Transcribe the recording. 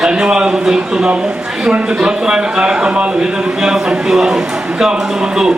ధన్యవాదాలు తెలుపుతున్నాము. ఇటువంటి బృహత్తరమైన కార్యక్రమాలు వేద విజ్ఞాన సమితి వారు ఇంకా ముందు ముందు.